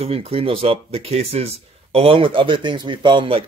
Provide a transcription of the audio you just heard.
So we can clean those up, the cases, along with other things we found like